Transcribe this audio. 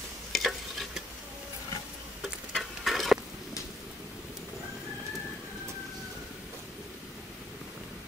(no speech)